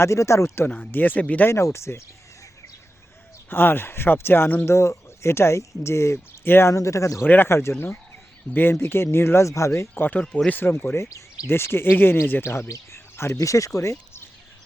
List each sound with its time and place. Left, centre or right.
0.0 s speech: left
0.9 s speech: left
1.5 s speech: left
3.5 s speech: left
4.7 s speech: left
6.4 s speech: left
6.7 s speech: left
7.3 s speech: left
7.5 s speech: left
9.9 s speech: left
11.0 s speech: left
11.4 s speech: left
12.9 s bird: left
13.4 s speech: left